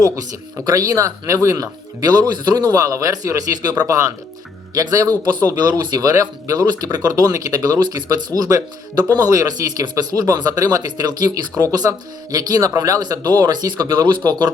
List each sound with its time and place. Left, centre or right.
0.6 s speech: right
3.8 s speech: right
8.4 s speech: right
14.3 s speech: right